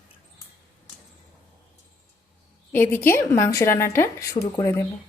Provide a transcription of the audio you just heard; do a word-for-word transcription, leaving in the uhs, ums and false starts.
এদিকে মাংস রান্নাটা শুরু করে দেব।